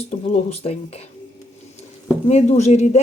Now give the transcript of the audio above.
Було густеньке. Не дуже ріде.